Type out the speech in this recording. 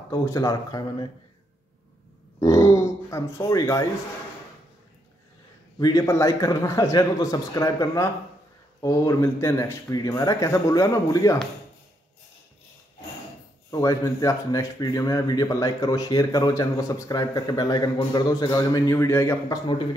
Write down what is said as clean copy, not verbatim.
तो वो चला रखा है मैंने। I am sorry guys. Video पर लाइक करना, चैनल को सब्सक्राइब करना, और मिलते हैं नेक्स्ट वीडियो में। अरे कैसा बोलो यार, मैं भूल गया। तो गाइस मिलते हैं आपसे नेक्स्ट वीडियो में। वीडियो पर लाइक करो, शेयर करो, चैनल को सब्सक्राइब करके bell icon on कर दो, उससे क्या होगा, जब मैं न्यू वीडियो आएगी आपके पास नोटिफिकेशन।